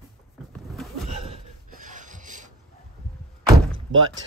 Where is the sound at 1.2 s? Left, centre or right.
Right.